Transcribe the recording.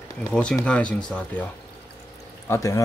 活性炭先杀掉，啊，等下。